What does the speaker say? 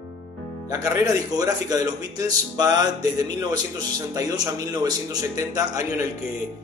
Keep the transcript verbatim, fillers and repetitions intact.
La carrera discográfica de los Beatles va desde mil novecientos sesenta y dos a mil novecientos setenta, año en el que